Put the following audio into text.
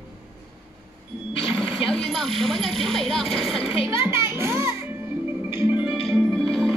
有願望就揾個小薇咯，神奇巴蒂。